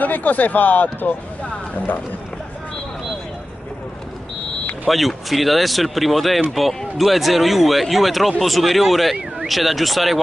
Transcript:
Che cosa hai fatto? Andate. Guagliù, finito adesso il primo tempo, 2-0 Juve, Juve troppo superiore, c'è da aggiustare.